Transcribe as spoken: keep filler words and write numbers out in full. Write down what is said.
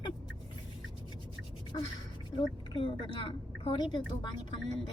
아, 로, 그 뭐냐 거리view도 많이 봤는데.